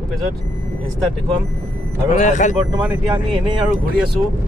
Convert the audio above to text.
পেজত, ইনষ্টাত দেখুৱাম। আৰু বৰ্তমান এতিয়া আমি এনেই আৰু ঘূৰি আছো।